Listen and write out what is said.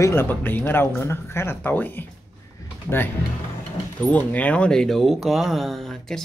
Biết là bật điện ở đâu nữa, nó khá là tối. Đây, tủ quần áo đầy đủ, có kết.